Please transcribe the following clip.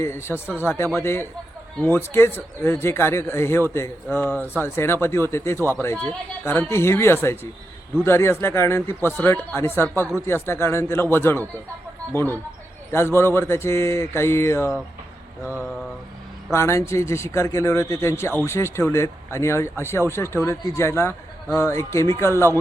शस्त्रसाठ्यामध्ये मोजकेच जे कार्य हे होते, सेनापती होते तेच वापरायचे, कारण ती हेवी असायची. दुधारी असल्याकारणाने ती पसरट आणि सर्पाकृती असल्याकारणाने त्याला वजन होतं म्हणून. त्याचबरोबर त्याचे काही प्राण्यांचे जे शिकार केले होते त्यांचे अवशेष ठेवलेत आणि असे अवशेष ठेवलेत की ज्याला एक केमिकल लावून.